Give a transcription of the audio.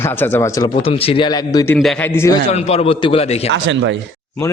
আচ্ছা আচ্ছা মাশাআল্লাহ, প্রথম সিরিয়াল 1 2 3 দেখাই দিছি ভাই, চলেন পরবর্তীগুলা দেখি। আসেন ভাই। মনির।